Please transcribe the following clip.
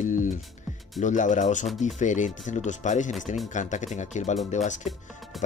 Los labrados son diferentes en los dos pares. En este me encanta que tenga aquí el balón de básquet. Me